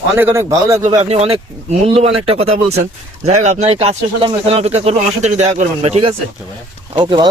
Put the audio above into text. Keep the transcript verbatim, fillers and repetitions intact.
অনেক অনেক ভালো লাগলো ভাই, আপনি অনেক মূল্যবান একটা কথা বলছেন। যাই হোক, আপনার এই কাজ শেষ হলে আমি এখানে অপেক্ষা করবো, আমার সাথে একটু দেখা করবেন ভাই, ঠিক আছে? ওকে, ভালো।